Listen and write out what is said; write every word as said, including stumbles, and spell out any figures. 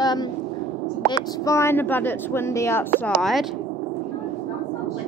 Um, it's fine, but it's windy outside.